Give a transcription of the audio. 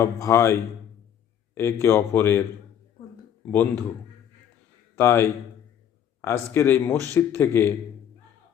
ভাই, একে অপরের বন্ধু। তাই আজকের এই মসজিদ থেকে।